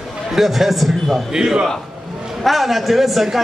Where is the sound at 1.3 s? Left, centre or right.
Centre.